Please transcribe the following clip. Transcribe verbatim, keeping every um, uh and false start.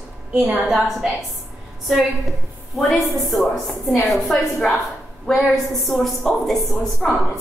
in our database. So what is the source? It's an aerial photograph. Where is the source of this source from? It's